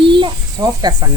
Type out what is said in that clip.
നല്ല സോഫ്റ്റ്.